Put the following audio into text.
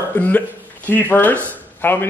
Keepers. How many?